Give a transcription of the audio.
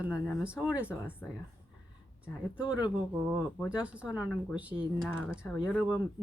왔냐면 서울에서 왔어요. 자, 유튜브를 보고 모자 수선하는 곳이 있나 하고 여러 번.